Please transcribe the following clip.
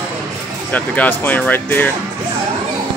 Got the guys playing right there.